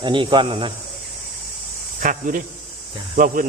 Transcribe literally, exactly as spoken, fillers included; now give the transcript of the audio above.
อันนี้ก่อนนะนะ คักอยู่ดิ จ้ะ ว่าเพื่อน